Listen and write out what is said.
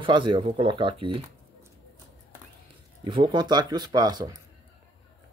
Fazer, eu vou colocar aqui. E vou contar aqui os passos, ó.